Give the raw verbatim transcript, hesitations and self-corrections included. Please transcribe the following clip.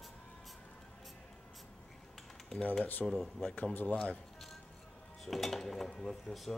And now that sort of like comes alive. So we're gonna lift this up.